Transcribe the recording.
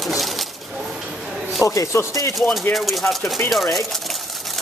Okay, so stage one here, we have to beat our egg.